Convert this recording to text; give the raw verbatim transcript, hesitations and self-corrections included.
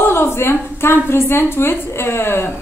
All of them can present with uh,.